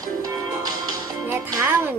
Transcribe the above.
네, 다음은.